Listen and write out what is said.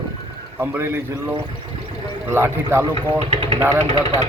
અમરેલી જિલ્લો, લાઠી તાલુકો, નારાયણગઢ.